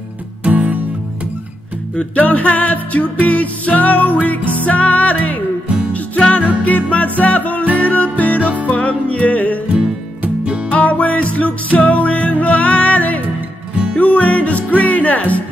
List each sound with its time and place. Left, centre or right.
0.5 s music: right
2.0 s music: left
7.6 s music: right
7.9 s music: left
8.4 s music: right
8.6 s music: left
10.7 s music: left